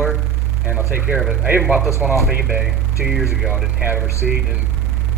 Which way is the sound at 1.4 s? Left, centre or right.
Right.